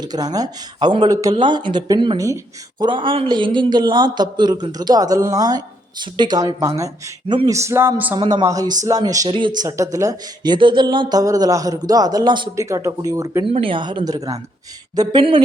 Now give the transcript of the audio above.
இருக்கிறாங்க. அவங்களுக்கெல்லாம் இந்த பெண்மணி குர்ஆனில் எங்கெங்கெல்லாம் தப்பு இருக்குன்றதோ அதெல்லாம் சுட்டி காமிப்பாங்க. இன்னும் இஸ்லாம் சம்மந்தமாக இஸ்லாமிய ஷரியத் சட்டத்தில் எதெல்லாம் தவறுதலாக இருக்குதோ அதெல்லாம் சுட்டி காட்டக்கூடிய ஒரு பெண்மணியாக இருந்திருக்கிறாங்க. இந்த பெண்மணி.